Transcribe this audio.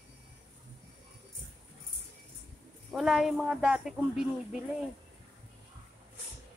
Wala yung mga dati kong binibili.